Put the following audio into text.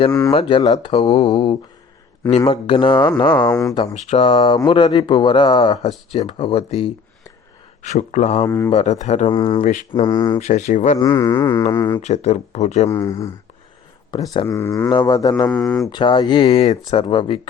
జన్మజలధౌ నిమగ్నానాం దంష్ట్రామురరిపువరాహస్య భవతి. శుక్లాంబరధరం విష్ణుం శశివర్ణం చతుర్భుజం ప్రసన్నవదనం ధ్యాయేత్.